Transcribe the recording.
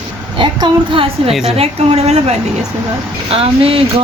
এক কামড় খাওয়াছি বেটার, এক কামড়ে বেলা বাইরে গেছে। আমি।